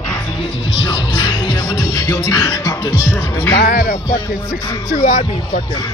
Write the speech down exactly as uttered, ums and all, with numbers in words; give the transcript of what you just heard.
If I had a fucking sixty-two, I'd be fucking.